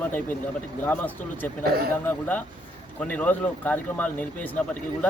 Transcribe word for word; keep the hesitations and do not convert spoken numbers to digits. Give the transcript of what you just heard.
అయిపోయింది కాబట్టి గ్రామస్తులు చెప్పిన విధంగా కూడా కొన్ని రోజులు కార్యక్రమాలు నిలిపేసినప్పటికీ కూడా.